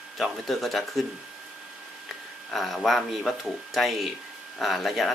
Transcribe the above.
จอคอมพิวเตอร์ก็จะขึ้น ว่ามีวัตถุใกล้ ระยะ